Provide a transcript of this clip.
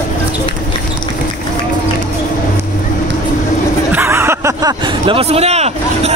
Labas mo na!